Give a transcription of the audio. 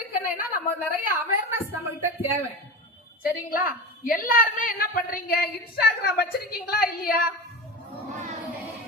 இருக்கணும்னா நம்ம நிறைய அவேர்னஸ் நம்ம கிட்ட தேவை, சரிங்களா? எல்லாருமே என்ன பண்றீங்க? இன்ஸ்டாகிராம் வச்சிருக்கீங்களா இல்லையா?